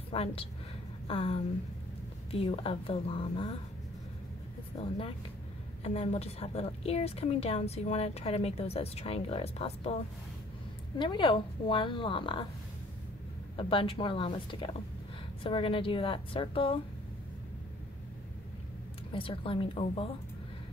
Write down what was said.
Front view of the llama, this little neck, and then we'll just have little ears coming down, so you want to try to make those as triangular as possible. And there we go, one llama. A bunch more llamas to go. So we're going to do that circle. By circle, I mean oval.